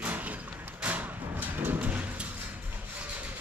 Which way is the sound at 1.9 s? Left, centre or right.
Right.